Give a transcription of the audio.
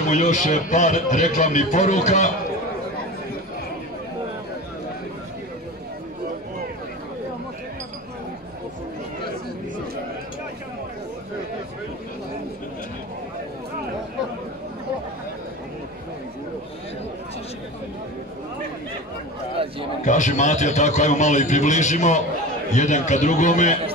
Još par reklamnih poruka. Kaže Matija tako, ajmo malo i približimo, jedan ka drugome.